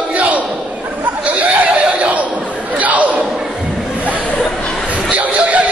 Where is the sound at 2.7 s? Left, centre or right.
Right.